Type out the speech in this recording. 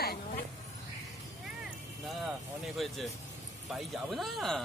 না, অনেক হয়েছে, বাড়ি যাবো না।